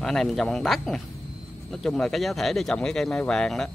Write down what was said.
Ở này mình trồng bằng đất nè. Nói chung là cái giá thể để trồng cái cây mai vàng đó.